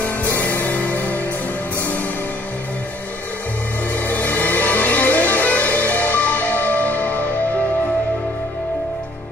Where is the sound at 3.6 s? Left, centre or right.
Left.